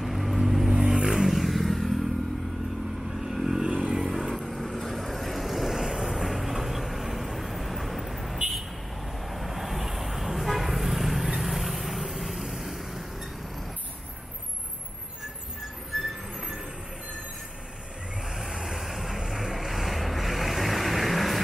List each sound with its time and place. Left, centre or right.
0.0 s vehicle: centre
3.2 s vehicle: centre
3.6 s vehicle: right
4.0 s vehicle: centre
18.3 s vehicle: centre